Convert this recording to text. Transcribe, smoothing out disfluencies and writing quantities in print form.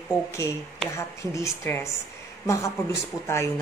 Okay, lahat hindi stress, makaproduce po tayo.